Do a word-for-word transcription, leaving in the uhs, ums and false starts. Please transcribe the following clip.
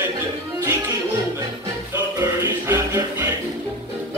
Tiki Room. The birdies had their fling.